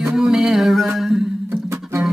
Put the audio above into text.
Mirror.